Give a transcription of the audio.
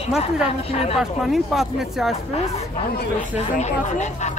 Մարդու իրավունքների պաշտպանին պատմեցի այսպես, ինչպես ձեզ եմ պատմում։